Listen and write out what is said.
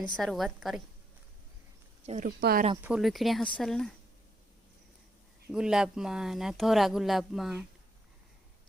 શરૂઆત કરી. જો રૂપારા ફૂલ ઉખડ્યા હસલના, ગુલાબમાં ના ધોરા ગુલાબમાં.